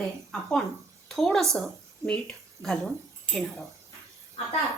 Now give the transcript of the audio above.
आपण थोडंसं मीठ घालून घेणार आहोत. आता.